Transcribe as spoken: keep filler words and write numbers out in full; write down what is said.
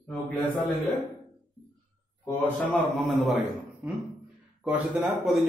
Nucleus അല്ലെങ്കിൽ കോശമർമ്മം എന്ന് പറയുന്നു. ഉം. കോശത്തിനെ പൊതിഞ്ഞു.